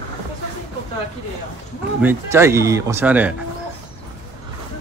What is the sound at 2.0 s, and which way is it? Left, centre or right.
A man's voice, centre.